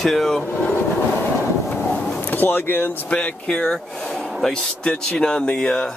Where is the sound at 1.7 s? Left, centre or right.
Left.